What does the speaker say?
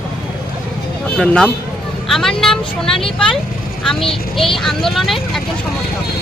আপনার নাম? আমার নাম সোনালী পাল, আমি এই আন্দোলনের একজন সমর্থক।